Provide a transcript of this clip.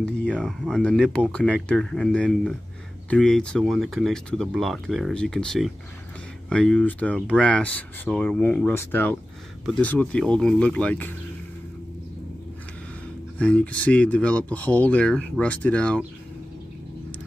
The nipple connector, and then 3/8 the one that connects to the block there. As you can see, I used brass so it won't rust out, but this is what the old one looked like. And you can see it developed a hole there, rusted out.